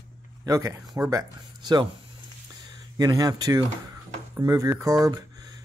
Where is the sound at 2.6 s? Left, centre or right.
Centre.